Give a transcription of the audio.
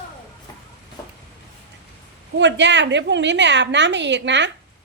พูดยากเดี๋ยวพรุ่งนี้ไม่อาบน้ำให้อีกนะ